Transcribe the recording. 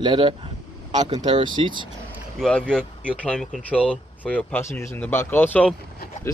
Leather Alcantara seats. You have your climate control for your passengers in the back also. This